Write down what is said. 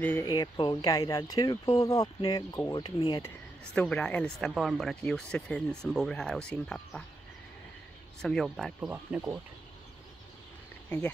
Vi är på guidad tur på Vapnö gård med stora äldsta barnbarnet Josefin som bor här och sin pappa som jobbar på Vapnö gård. En